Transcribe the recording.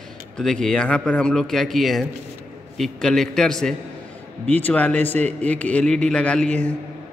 तो देखिए यहाँ पर हम लोग क्या किए हैं कि कलेक्टर से बीच वाले से एक LED लगा लिए हैं।